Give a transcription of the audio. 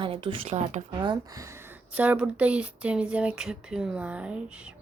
Hani duşlarda falan. Sonra burada yüz temizleme köpüğüm var.